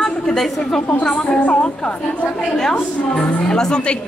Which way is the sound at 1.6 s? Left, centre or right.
Left.